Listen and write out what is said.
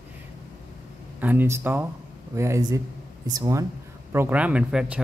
Uninstall. Where is it? This one. Program and feature.